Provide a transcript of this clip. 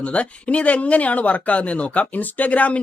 ഇനി ഇത് എങ്ങനെയാണ് വർക്ക് ആകുന്നത് നോക്കാം. ഇൻസ്റ്റാഗ്രാമിന്റെ